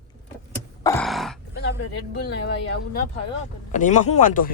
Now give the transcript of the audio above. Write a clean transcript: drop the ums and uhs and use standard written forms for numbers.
પણ આપણે Red Bull ના એવા આવું ના ફાવે આપણને. અને એમાં શું વાંધો છે?